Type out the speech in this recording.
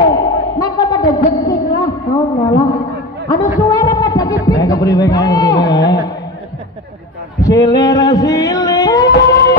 Maka pada jeking lah, ngono lah. Anu suara pada kiping. Kepriwe kae, kepriwe kae. Silera silir.